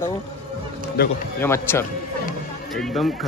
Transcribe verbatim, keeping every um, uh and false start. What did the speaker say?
देखो, ये मच्छर एकदम।